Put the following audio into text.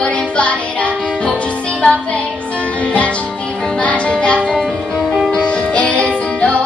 Couldn't fight it. I hope you see my face and that you be reminded that for me it isn't.